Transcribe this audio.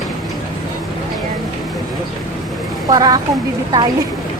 Ayan. Para akong bibitayin.